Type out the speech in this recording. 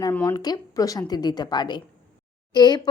মনকে প্রশান্তি দিতে পারে। এই।